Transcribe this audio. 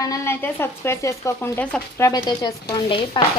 ఛానల్ని అయితే subscribe చేసుకోకుంటే subscribe అయితే చేసుకోండి. పక్క.